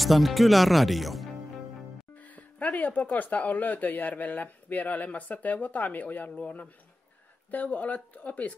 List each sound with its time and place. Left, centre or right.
0.0 s speech: centre
2.1 s music: left
2.8 s speech: left